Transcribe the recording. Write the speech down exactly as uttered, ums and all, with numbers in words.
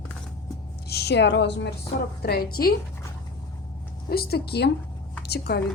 Ще розмір сорок три. Ось такі цікаві.